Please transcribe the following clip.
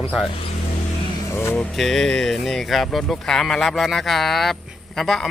ถ่าย โอเค นี่ครับ รถลูกค้ามารับแล้วนะครับมาพ่อเอา